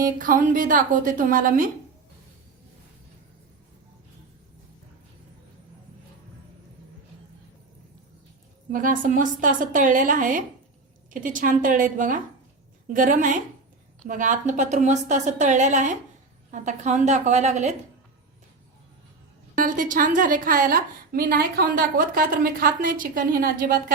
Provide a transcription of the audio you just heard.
खाऊन बी दाखवते तुम्हाला मी. बघा असं मस्त असं तळलेलं आहे, किती छान तळलेत बघा, गरम आहे बघा, आतनं पत्र मस्त असं तळलेलं आहे. आता खाऊन दाखवायला लागलेत, ते छान झाले खायला. मी नाही खाऊन दाखवत का तर मी खात नाही चिकन हे अजिबात.